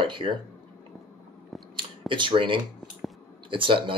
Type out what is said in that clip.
Right here. It's raining. It's at night.